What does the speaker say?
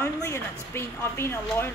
Lonely, and I've been alone.